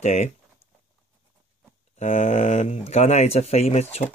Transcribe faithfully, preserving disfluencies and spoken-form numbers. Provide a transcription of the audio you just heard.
때. Um, Ghana is a famous cho-